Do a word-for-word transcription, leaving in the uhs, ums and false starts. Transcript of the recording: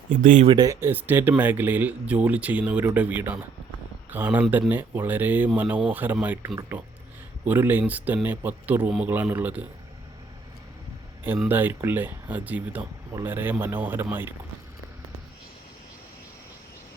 ഇത് ഇവിടെ എസ്റ്റേറ്റ് മേഖലയിൽ ജോലി ചെയ്യുന്നവരുടെ വീടാണ്. കാണാൻ തന്നെ വളരെ മനോഹരമായിട്ടുണ്ട് കേട്ടോ. ഒരു ലൈൻസ് തന്നെ പത്ത് റൂമുകളാണുള്ളത്. എന്തായിരിക്കില്ലേ ആ ജീവിതം, വളരെ മനോഹരമായിരിക്കും.